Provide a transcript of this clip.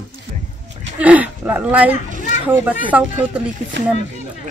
La 30 bad 40 tylli ki snem.